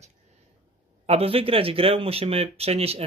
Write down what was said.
Aby wygrać grę, musimy przenieść